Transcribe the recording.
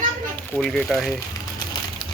Colgate आहे.